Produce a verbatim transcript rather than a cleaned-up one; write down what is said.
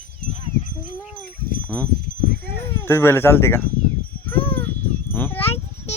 हं? तुझी बैल चालते का? हं?